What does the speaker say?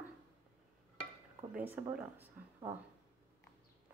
Ficou bem saborosa, ó.